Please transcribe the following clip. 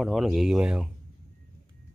Đó nó ghị mê không?